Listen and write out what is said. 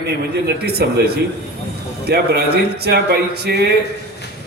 नाही, म्हणजे नटीच समजायची. त्या ब्राझीलच्या बाईचे.